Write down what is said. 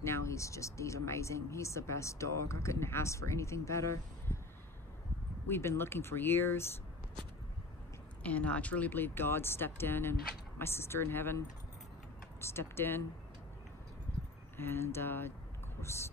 Now he's amazing. He's the best dog. I couldn't ask for anything better. We've been looking for years, and I truly believe God stepped in, and my sister in heaven stepped in. And of course,